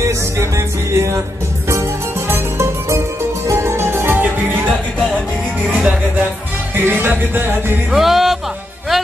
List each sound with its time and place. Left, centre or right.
0.0 s music: right
7.9 s music: centre